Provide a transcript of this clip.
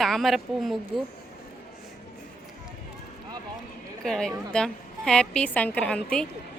తామర పువ్వు ముగ్గు. ఇక్కడ ఇద్దాం. హ్యాపీ సంక్రాంతి.